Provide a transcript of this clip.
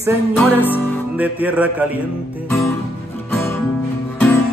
Señores de tierra caliente.